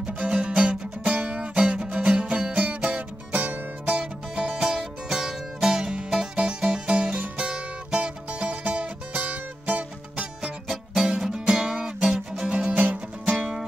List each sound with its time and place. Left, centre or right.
0.3 s music: right
4.0 s music: centre; by 9.8 s right
10.1 s music: centre
12.4 s music: right